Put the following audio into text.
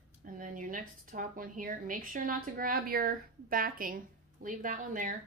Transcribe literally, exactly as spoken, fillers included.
And then your next top one here, make sure not to grab your backing. Leave that one there.